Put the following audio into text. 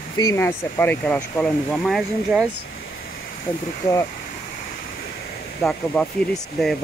Fiii mea se pare că la școală nu va mai ajunge azi, pentru că dacă va fi risc de